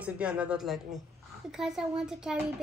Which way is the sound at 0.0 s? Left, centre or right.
Centre.